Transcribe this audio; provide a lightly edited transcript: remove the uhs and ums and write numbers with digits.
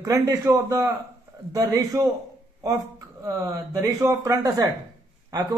Current ratio of the ratio of current asset, आपके।